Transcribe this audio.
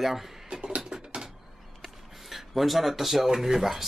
Ja voin sanoa, että se on hyvä.